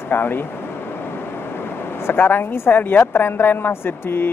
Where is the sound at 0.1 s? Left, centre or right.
Left.